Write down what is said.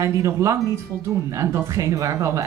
Die nog lang niet voldoen aan datgene waarvan we